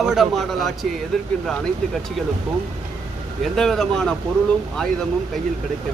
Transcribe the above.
திராவிட model ஆட்சியை எதிர்க்கின்ற அனைத்து கட்சிகளுக்கும் எந்த விதமான பொருளும் ஆயுதமும் கையில் கிடைக்கவில்லை.